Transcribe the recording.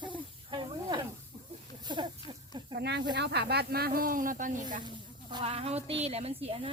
ให้มึง ก็นางเพิ่นเอาผ้าบัดมาห้องเนาะตอนนี้กะเพราะว่าเฮาตีแล้วมันเสียเนาะ